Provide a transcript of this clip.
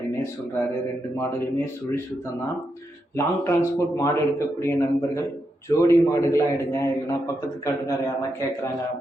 அப்படின்னே சொல்கிறாரு. ரெண்டு மாடுகளுமே சுழி சுத்தம் தான். லாங் டிரான்ஸ்போர்ட் மாடு எடுக்கக்கூடிய நண்பர்கள் ஜோடி மாடுகளாக எடுங்க. இல்லைன்னா பக்கத்து காட்டுக்கார யாருனா கேட்குறாங்க.